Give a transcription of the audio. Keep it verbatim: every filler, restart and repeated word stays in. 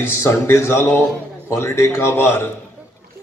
Sunday जालो, holiday काबार.